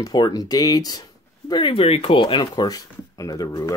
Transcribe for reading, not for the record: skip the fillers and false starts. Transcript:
Important dates. Very, very cool. And of course, another ruler.